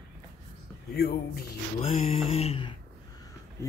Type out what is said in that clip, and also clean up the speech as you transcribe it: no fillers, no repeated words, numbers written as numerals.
Yogi Land.